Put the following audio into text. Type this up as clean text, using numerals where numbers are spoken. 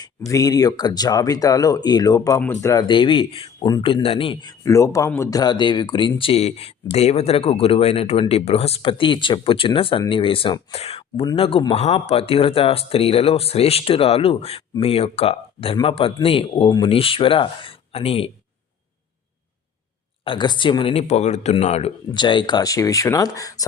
వీరి యొక్క జాబితాలో ఈ లోపాముద్రాదేవి ఉంటుందని లోపాముద్రాదేవి గురించి దేవతలకు గురువైనటువంటి బృహస్పతి చెప్పుచున్న సన్నివేశం. మున్నగు మహాపతివ్రత స్త్రీలలో శ్రేష్ఠురాలు మీ యొక్క ధర్మపత్ని ఓ మునీశ్వర అని అగస్త్యమునిని పొగడుతున్నాడు. జై కాశీ విశ్వనాథ్.